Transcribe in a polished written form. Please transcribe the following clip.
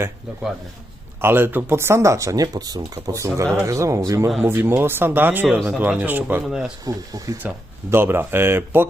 Dokładnie. Ale to pod sandacza, nie pod sumka. Pod sumka to tak samo. Mówimy o sandaczu, Nie, o sandacza ewentualnie szczupaku. łowimy na jaskół, póki co. Dobra, po